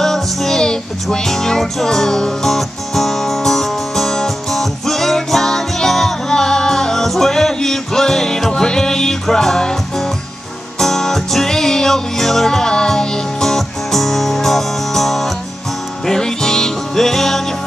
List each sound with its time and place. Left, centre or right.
0.0 s music: centre